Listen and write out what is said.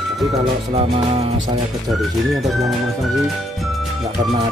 Tapi kalau selama saya kerja di sini atau selama masang sih nggak pernah.